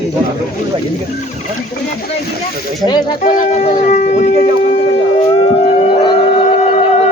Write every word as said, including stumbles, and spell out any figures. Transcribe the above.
ওদিকে যাও, ওখান থেকে যাও।